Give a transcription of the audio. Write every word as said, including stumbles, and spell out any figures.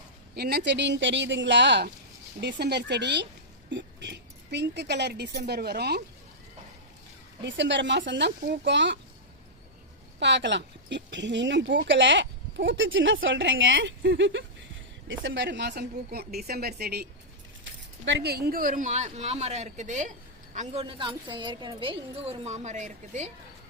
என்ன செடின்னு தெரியுதுங்களா? டிசம்பர் செடி. Pink colour December வரும். டிசம்பர் மாதம்தான் பூக்கும். பார்க்கலாம். இன்னும் பூக்கலை. பூத்துச்சுன்னா சொல்கிறேங்க. டிசம்பர் மாதம் பூக்கும் டிசம்பர் செடி. பாருங்க, இங்கே ஒரு மா மாமரம் இருக்குது. அங்கே ஒன்று காமிச்சோம் ஏற்கனவே. இங்கே ஒரு மாமரம் இருக்குது.